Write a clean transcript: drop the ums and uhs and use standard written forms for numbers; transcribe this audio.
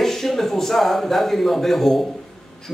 יש שיר מפורסם, גם כן עם הרבה הו.